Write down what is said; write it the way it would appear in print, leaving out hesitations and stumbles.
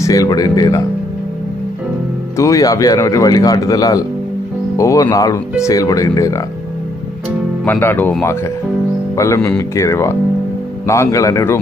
செயல்படுகின்றேனா? தூய ஆவியானவரின் வழிகாட்டுதலால் ஒவ்வொரு நாளும் செயல்படுகின்றேனா? மன்றாடுவோமாக. வல்லமை மிக்க இறைவா, நாங்கள் அனைவரும்.